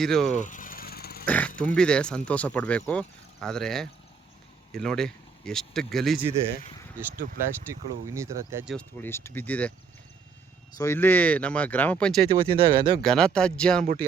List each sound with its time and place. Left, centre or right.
0.0 s speech: centre
0.3 s vehicle: left
1.2 s speech: centre
7.7 s speech: centre
10.8 s speech: centre
12.3 s speech: centre
13.0 s speech: centre